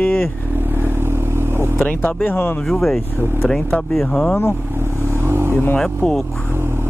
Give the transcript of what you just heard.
O trem tá berrando, viu, velho? O trem tá berrando e não é pouco.